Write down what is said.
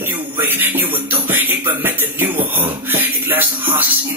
Nieuwe wave, nieuwe dope, ik ben met de nieuwe ho. Ik luister Hazes in.